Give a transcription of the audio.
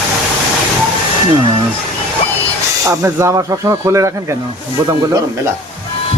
আপনার জামা সবসময় খুলে রাখেন কেন বোতামগুলো? গরম মেলা।